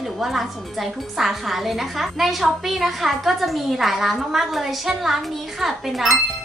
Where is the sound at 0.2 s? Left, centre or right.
Centre.